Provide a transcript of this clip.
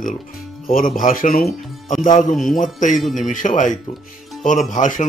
ಅವರ ಭಾಷಣವು ಅಂದಾಜು 35 ನಿಮಿಷವಾಯಿತು. ಅವರ ಭಾಷಣ.